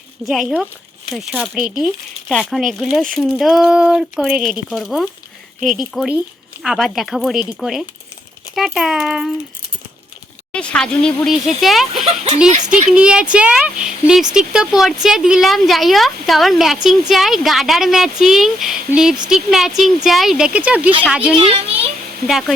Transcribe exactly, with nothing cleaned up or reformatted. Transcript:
যাই হোক, তো সব রেডি। তো এখন এগুলো সুন্দর করে রেডি করব। রেডি করি, আবার দেখাবো রেডি করে। টাটা। সাজুনি বুড়ি এসেছে, লিপস্টিক নিয়েছে, লিপস্টিক তো পড়ছে, দিলাম। যাই হোক, তো আবার ম্যাচিং চাই, গার্ডার matching, lipstick matching চাই। দেখেছো কি সাজুনি, দেখো।